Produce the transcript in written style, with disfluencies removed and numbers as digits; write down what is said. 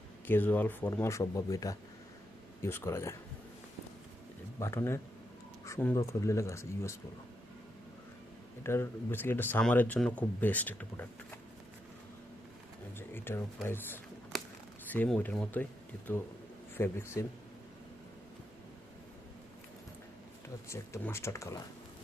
Casual, formal সবভাবে এটা use করা যায়। বাটনে সুন্দর করে লেখা আছে ইউএস পোলো। এটার বেসিক্যালি এটা সামারের জন্য খুব বেস্ট একটা প্রোডাক্ট। যে এটারও প্রাইস সেম ওইটার মতোই, যেহেতু ফ্যাব্রিক সেম। এটা হচ্ছে একটা মাস্টার্ড কালার।